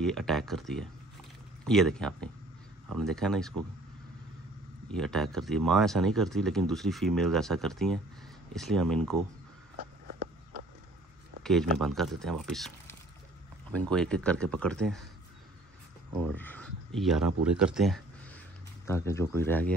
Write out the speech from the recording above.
ये अटैक करती है। ये देखें, आपने देखा है ना इसको, ये अटैक करती है। माँ ऐसा नहीं करती लेकिन दूसरी फीमेल्स ऐसा करती हैं, इसलिए हम इनको केज में बंद कर देते हैं वापस। अब इनको एक एक करके पकड़ते हैं और 11 पूरे करते हैं ताकि जो कोई रह गया।